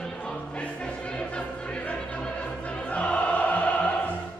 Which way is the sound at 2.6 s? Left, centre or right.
Left.